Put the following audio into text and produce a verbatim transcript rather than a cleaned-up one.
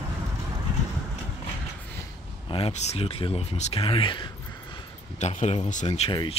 I absolutely love muscari, daffodils and cherry.